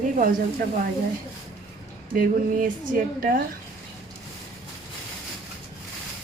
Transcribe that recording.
কলশাকটা পাওয়া যায়। বেগুন নিয়ে এসেছি একটা।